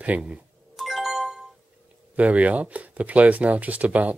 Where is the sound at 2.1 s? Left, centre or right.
Right.